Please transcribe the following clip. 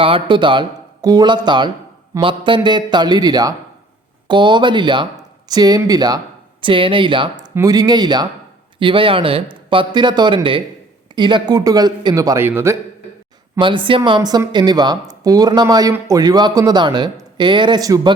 കാട്ടുതാൾ, കൂളത്താൾ, മത്തൻ്റെ തളിരില, കോവലില, ചേമ്പില, ചേനയില, മുരിങ്ങയില ഇവയാണ് പത്തിലത്തോരൻ്റെ ഇലക്കൂട്ടുകൾ എന്ന് പറയുന്നത്. മത്സ്യം, മാംസം എന്നിവ പൂർണ്ണമായും ഒഴിവാക്കുന്നതാണ് ഏറെ.